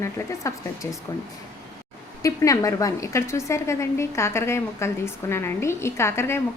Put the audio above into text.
నట్లయితే సబ్స్క్రైబ్ చేసుకోండి. Tip number 1, ఇక్కడ చూశారు కదండి, కాకరకాయ ముక్కలు తీసుకున్నానండి. ఈ కాకరకాయ ముక్కలు